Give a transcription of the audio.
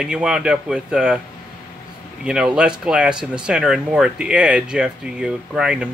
And you wound up with, you know, less glass in the center and more at the edge after you grind them